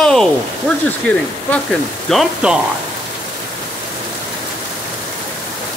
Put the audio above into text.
Oh, we're just getting fucking dumped on.